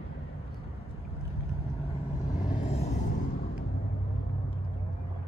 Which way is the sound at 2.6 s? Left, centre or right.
Left.